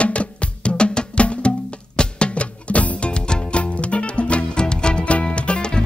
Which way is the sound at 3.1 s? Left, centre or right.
Left.